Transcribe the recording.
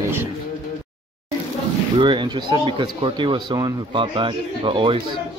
Nation. We were interested because Corky was someone who fought back but always